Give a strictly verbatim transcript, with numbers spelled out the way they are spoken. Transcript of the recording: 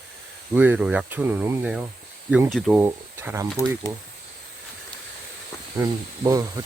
의외로 약초는 없네요. 영지도 잘 안 보이고. 음, 뭐.